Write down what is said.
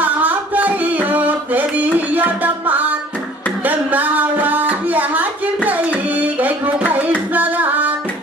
Habta iyo sediyo dhammaan waaxyaha jirkaygay ku qaybsadaan.